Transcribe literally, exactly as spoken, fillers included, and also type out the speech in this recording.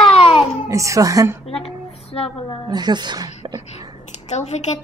It's fun. Like a Don't forget.